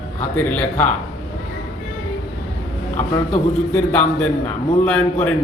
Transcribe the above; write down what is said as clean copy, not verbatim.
হাতের লেখা। আপনারা তো হুজুরদের দাম দেন না, মূল্যায়ন করেন।